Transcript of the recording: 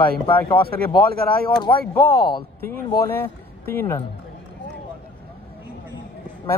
Umpire cross करके ball कराई और वाइट बॉल, 3 बॉलें 3 रन। मैंने।